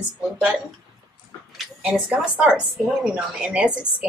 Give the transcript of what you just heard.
This blue button, and it's going to start scanning them, and as it scans,